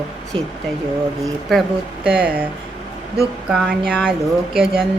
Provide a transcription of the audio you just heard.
चित्तयोगी प्रबुद्ध दुःखान्यालोक्य।